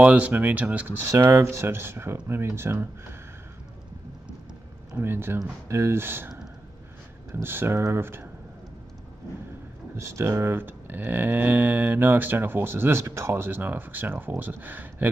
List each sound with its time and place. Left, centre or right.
0.0 s speech: centre
1.0 s speech: right
4.9 s speech: right
7.4 s speech: right
9.9 s speech: right